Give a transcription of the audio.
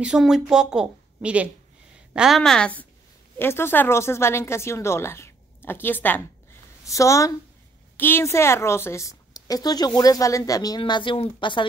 Hizo muy poco. Miren, nada más. Estos arroces valen casi $1. Aquí están. Son 15 arroces. Estos yogures valen también más de un pasado.